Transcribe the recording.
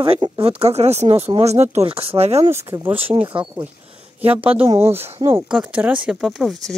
Вот как раз нос можно только славяновской, больше никакой. Я подумала, ну, как-то раз я попробовать.